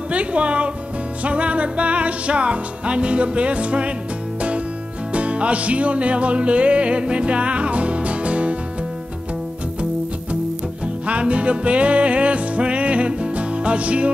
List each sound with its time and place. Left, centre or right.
0.1 s music: right
5.1 s music: right
11.1 s music: right